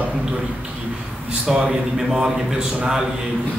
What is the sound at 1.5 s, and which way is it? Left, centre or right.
A man's voice, centre.